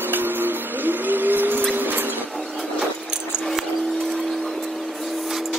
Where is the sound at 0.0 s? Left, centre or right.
Right.